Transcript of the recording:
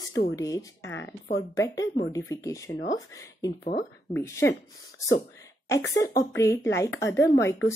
Storage and for better modification of information. So Excel operate like other